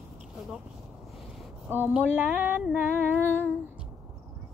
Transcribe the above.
Umulan na.